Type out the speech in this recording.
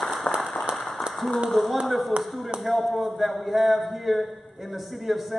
To the wonderful student helper that we have here in the city of San